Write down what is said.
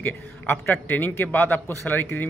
ठीक है, after training के बाद आपको सैलरी कितनी।